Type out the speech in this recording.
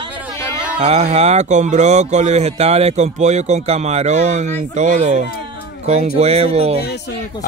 Ajá, con brócoli, vegetales, con pollo, con camarón, todo. Con huevo.